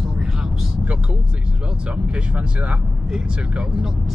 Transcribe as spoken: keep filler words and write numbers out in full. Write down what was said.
Story house. Got cooled seats as well, Tom, in case you fancy that. It's too cold. Not.